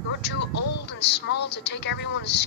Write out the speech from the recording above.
You're too old and small to take everyone's.